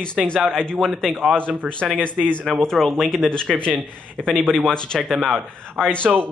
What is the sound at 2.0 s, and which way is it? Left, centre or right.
Speech, right.